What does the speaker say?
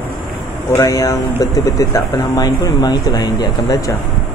Orang yang betul-betul tak pernah main pun memang itulah yang dia akan belajar.